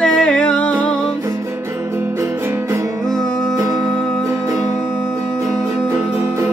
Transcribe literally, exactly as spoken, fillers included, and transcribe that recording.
Lives.